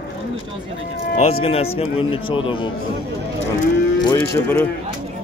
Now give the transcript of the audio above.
13 ozgina ekan. Ozginasi ham 13 savdo bo'libdi. Bo'yicha biri.